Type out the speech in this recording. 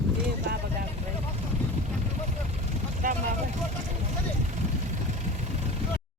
ए बाबा.